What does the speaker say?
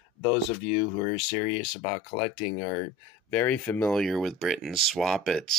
Those of you who are serious about collecting are very familiar with Britain's Swoppet.